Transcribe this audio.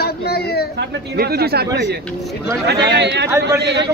साथ में तीन। नीतू जी साथ में आइए।